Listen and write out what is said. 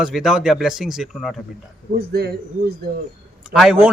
Without their blessings, it could not have been done. Who is the I won't.